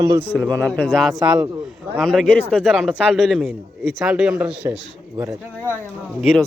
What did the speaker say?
বলছিলাম মানে আপনি যা চাল আমরা গেরিস্ত যারা আমরা চাল ডইলে মেইন, এই চাল ডই আমরা শেষ ঘরের গৃহস্থ।